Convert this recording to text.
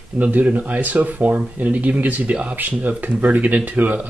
And it'll do it in ISO form, and it even gives you the option of converting it into a